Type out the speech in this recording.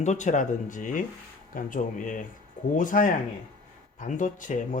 반도체라든지 약간 좀 고사양의 반도체, 뭐.